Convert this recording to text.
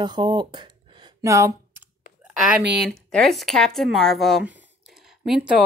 Hulk. No, I mean, there's Captain Marvel. I mean, Thor.